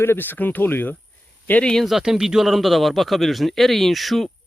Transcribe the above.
Böyle bir sıkıntı oluyor. Eriğin zaten videolarımda da var, bakabilirsiniz. Eriğin şu